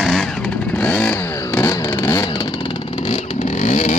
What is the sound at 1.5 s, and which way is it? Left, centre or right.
Vehicle, left.